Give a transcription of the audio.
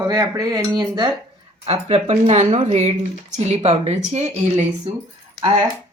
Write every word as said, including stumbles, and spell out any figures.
હવે આપણે એની અંદર આ પ્રપન્નાનો red chilli powder છે એ લઈશું. આ.